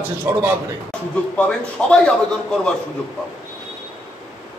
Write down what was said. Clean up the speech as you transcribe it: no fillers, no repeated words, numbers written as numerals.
আছে সর্বাগ্রে। সুযোগ পাবেন, সবাই আবেদন করবার সুযোগ পাবেন।